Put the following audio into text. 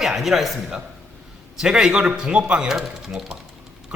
아니라 했습니다. 제가 이거를 붕어빵이라 해볼게요. 붕어빵.